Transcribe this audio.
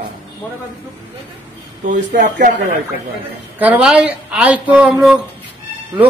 तो इस पर आप क्या कार्रवाई कर रहे हैं? कार्रवाई आज तो हम लोग।